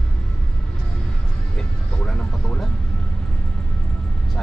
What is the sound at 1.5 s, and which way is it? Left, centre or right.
Vehicle, centre.